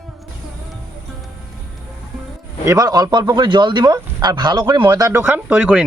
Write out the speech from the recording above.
এবার অল্প অল্প করে জল দিব আর ভালো করে ময়দার ডোখান তৈরি করে।